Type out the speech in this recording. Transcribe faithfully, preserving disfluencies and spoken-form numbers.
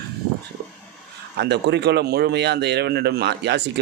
அந்த குறிக்கோளை முழுமையாக அந்த இறைவனிடம் யாசிக்க.